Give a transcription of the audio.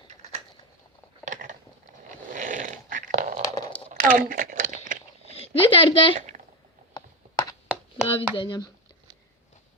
Wytarte. Do widzenia.